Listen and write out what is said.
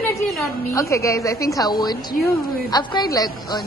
Definitely not me. Okay, guys, I think I would. You would. I've cried like on.